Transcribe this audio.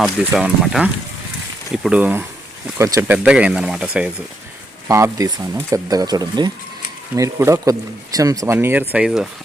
తీసామన్నమాట. ఇప్పుడు కొంచెం పెద్దగా అయిందనమాట సైజు. పాత తీసాను పెద్దగా చూడండి. మీరు కూడా కొంచెం 1 year size.